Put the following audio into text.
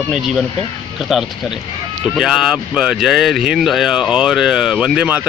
अपने जीवन को कृतार्थ करें। तो क्या आप जय हिंद और वंदे मातरम।